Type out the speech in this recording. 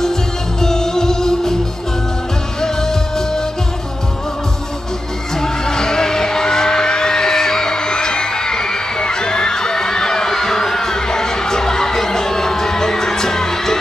잡고 걸어가고 싶어.